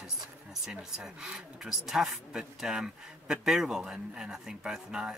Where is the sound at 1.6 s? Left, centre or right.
Centre.